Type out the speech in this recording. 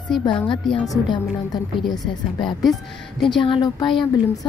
Terima kasih banget yang sudah menonton video saya sampai habis, dan jangan lupa yang belum